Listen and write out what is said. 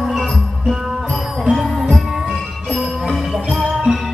สัญญาแล้วนะ สัญญาพะยะค่ะ